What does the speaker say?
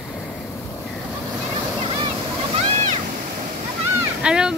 Ano?